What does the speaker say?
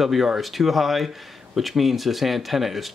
is too high, which means this antenna is